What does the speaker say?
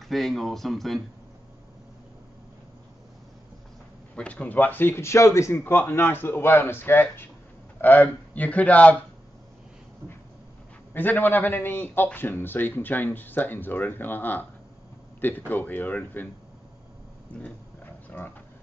thing or something, which comes back. So you could show this in quite a nice little way on a sketch. You could have, is anyone having any options so you can change settings or anything like that? Difficulty or anything? Yeah, that's all right.